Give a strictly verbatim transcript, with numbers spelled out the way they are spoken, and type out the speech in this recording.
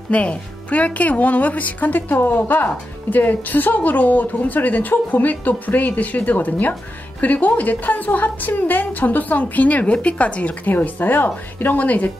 네, 브이알케이 원 오에프씨 contactor가 이제 주석으로 도금 처리된 초고밀도 braid shield거든요. 그리고 이제 탄소 합침된 전도성 비닐 외피까지 이렇게 되어 있어요. 이런 거는 이제